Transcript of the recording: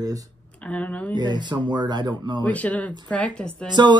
Is. I don't know either. Yeah, some word I don't know. We should have practiced this. So